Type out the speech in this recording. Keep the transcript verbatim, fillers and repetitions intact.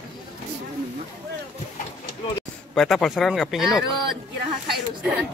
Baita palsaran gaping inok.